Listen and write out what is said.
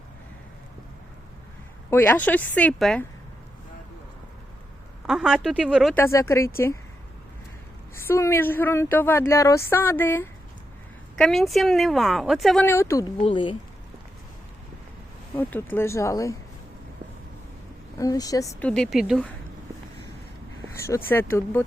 Ой, а щось сипе. Ага, тут і ворота закриті. Суміш ґрунтова для розсади. Камінців нема. Оце вони отут були. Отут лежали. А ну, зараз туди піду. Що це тут? Бо